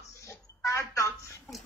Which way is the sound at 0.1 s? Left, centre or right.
Left.